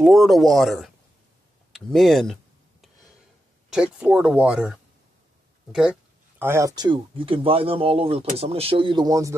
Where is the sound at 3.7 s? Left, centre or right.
Centre.